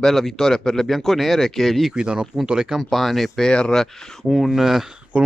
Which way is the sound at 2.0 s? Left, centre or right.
Right.